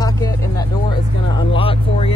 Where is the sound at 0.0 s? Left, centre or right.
Centre.